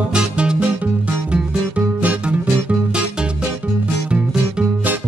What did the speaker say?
(no speech)